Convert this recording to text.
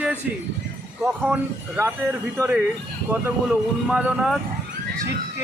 চেয়েছি কখন রাতের ভিতরে কতগুলো উন্মাদনা ছিটকে।